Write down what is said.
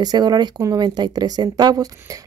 $13.93.